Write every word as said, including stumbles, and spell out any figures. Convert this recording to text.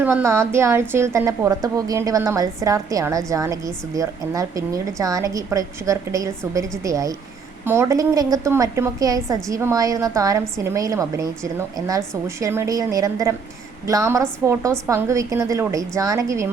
വന്ന ആദ്യ ആഴ്ചയിൽ തന്നെ പുറത്തു പോകേണ്ടി വന്ന മത്സരാർത്ഥിയാണ് ജാനകി സുധീർ. എന്നാൽ പിന്നീട് ജാനകി പ്രേക്ഷകർക്കിടയിൽ സുപരിചിതയായി. മോഡലിംഗ് രംഗത്തും മറ്റുമൊക്കെയായി സജീവമായിരുന്ന താരം സിനിമയിലും അഭിനയിച്ചിരുന്നു. എന്നാൽ സോഷ്യൽ മീഡിയയിൽ നിരന്തരം ഗ്ലാമറസ് ഫോട്ടോസ് പങ്കുവെക്കുന്നതിലൂടെ ജാനകി.